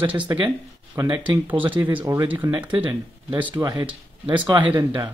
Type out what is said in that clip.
The test again. Connecting positive is already connected, and let's go ahead and